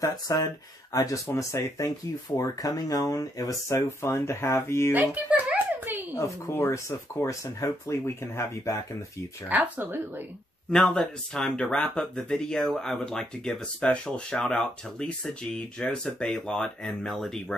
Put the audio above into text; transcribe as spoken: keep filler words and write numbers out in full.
That said, I just want to say thank you for coming on. It was so fun to have you. Thank you for having me. Of course, of course, and hopefully we can have you back in the future. Absolutely. Now that it's time to wrap up the video, I would like to give a special shout out to Lisa G, Joseph Baylot, and Melody Rose.